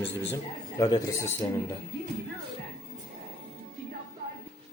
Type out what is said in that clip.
Bizim radiator sistemində.